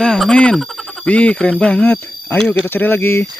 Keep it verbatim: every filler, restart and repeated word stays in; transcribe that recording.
Ultraman. Wih, keren banget. Ayo kita cari lagi.